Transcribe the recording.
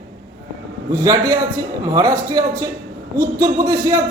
গুজরাটে আছে, মহারাষ্ট্রে আছে, উত্তরপ্রদেশে আছে।